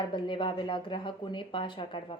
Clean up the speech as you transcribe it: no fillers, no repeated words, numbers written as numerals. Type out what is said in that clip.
Marble લેવા આવેલા ગ્રાહકોને પાછા કાઢવામાં.